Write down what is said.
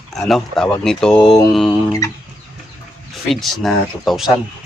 Ano, tawag nitong feeds na 2,000.